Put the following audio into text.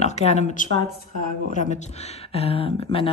Auch gerne mit Schwarz trage oder mit meiner